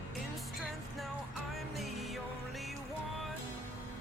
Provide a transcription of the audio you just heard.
In strength now I'm the only one.